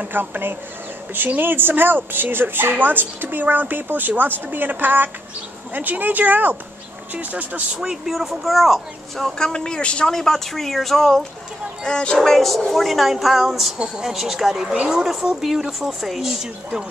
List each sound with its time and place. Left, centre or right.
0.0 s speech: right
7.7 s speech: centre
9.4 s speech: centre
10.1 s speech: centre
11.8 s speech: centre
12.2 s speech: centre